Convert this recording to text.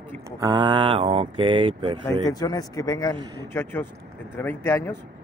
Equipo. Ah, ok, perfecto. La intención es que vengan muchachos entre 20 años.